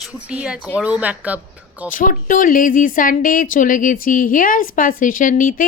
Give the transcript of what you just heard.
ছুটি আছে, গরম এক কাপ কফি। ছোট্ট লেজি সানডে, চলে গেছি hair spa session নিতে।